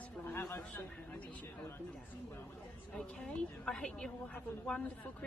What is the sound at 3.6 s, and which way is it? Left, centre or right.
Speech, centre.